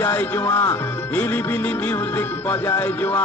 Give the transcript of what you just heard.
যায় জোয়া, hillbilly music বজায় জোয়া।